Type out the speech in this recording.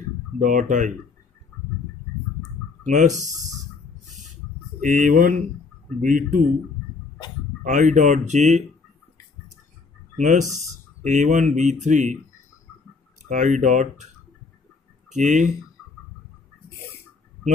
Dot I plus A1 B2 I dot j plus A1 B3 I dot k.